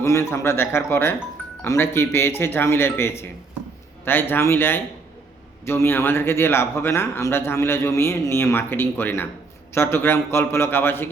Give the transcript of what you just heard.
Documents আমরা দেখার পরে আমরা কি পেয়েছি? ঝামেলায় পেয়েছি। তাই ঝামেলায় জমি আমাদেরকে দিয়ে লাভ হবে না, আমরা ঝামেলা জমি নিয়ে মার্কেটিং করি না। চট্টগ্রাম কল্পলোক আবাসিক।